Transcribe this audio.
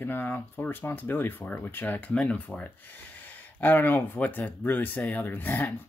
Full responsibility for it, which I commend him for it. I don't know what to really say other than that.